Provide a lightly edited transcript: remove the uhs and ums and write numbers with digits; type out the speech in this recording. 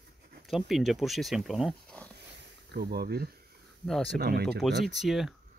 Se împinge pur și simplu, nu? Probabil. Da, se pune pe poziție.